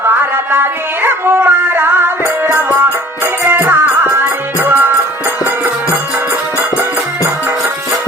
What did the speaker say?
భారత వీర కుమార వీరమో.